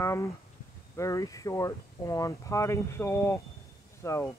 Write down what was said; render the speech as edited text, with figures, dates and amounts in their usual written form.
I'm very short on potting soil, so